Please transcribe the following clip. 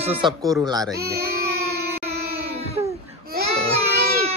सबको रुला रही है।